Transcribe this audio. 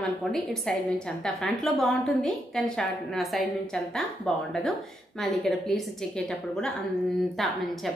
అనుకోండి, ఇటు సైడ్ నుంచి అంతా ఫ్రంట్లో బాగుంటుంది, కానీ షార్ట్ సైడ్ నుంచి అంతా బాగుండదు. మళ్ళీ ఇక్కడ ప్లీట్స్ చెక్కేటప్పుడు కూడా అంతా మంచిగా.